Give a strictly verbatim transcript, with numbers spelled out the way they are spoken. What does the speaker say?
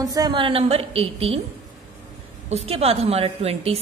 कौन सा है हमारा नंबर एटीन, उसके बाद हमारा ट्वेंटी।